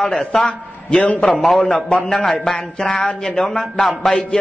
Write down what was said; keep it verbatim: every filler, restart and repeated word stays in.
តែសោះ យើងប្រមូលនៅបុណ្យហ្នឹងឲ្យបានច្រើនញាតិញោមណា ដើម្បីជា